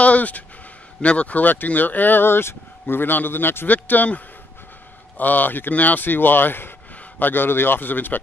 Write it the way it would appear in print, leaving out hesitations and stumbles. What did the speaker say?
Closed, never correcting their errors, moving on to the next victim. You can now see why I go to the Office of Inspector.